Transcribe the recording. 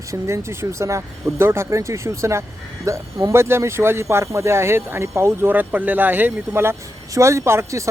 शिंदेंची शिवसेना, उद्धव ठाकरेंची शिवसेना. मुंबईतल्या मी शिवाजी पार्कमध्ये आहेत आणि पाऊस जोरात पडलेला आहे. मी तुम्हाला शिवाजी पार्कची.